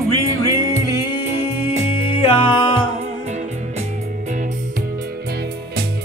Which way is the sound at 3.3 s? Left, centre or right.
Right.